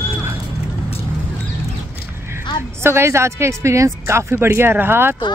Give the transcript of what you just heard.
So guys आज का experience काफ़ी बढ़िया रहा। तो।